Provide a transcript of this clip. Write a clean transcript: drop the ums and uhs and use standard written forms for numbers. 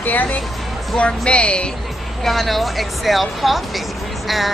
Organic gourmet Gano Excel coffee.